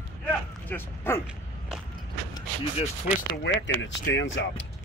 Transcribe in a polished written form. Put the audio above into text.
Yeah, just boom. You just twist the wick and it stands up.